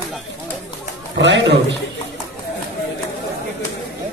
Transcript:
Raid out.